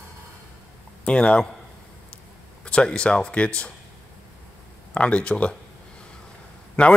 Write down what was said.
You know, protect yourself, kids, and each other. Now,